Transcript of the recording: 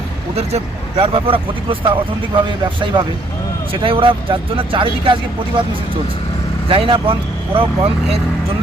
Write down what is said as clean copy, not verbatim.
ওদের যে বিরাটভাবে ওরা ক্ষতিগ্রস্ত অর্থনৈতিকভাবে, ব্যবসায়িকভাবে, সেটাই ওরা যার জন্য চারিদিকে আজকে প্রতিবাদ মিছিল চলছে। জানি না বন্ধ, ওরাও বন্ধ এর জন্য।